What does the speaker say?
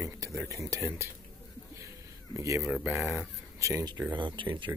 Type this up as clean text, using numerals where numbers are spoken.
To their content. We gave her a bath, changed her up, changed her.